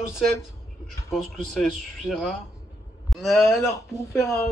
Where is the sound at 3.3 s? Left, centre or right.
Centre.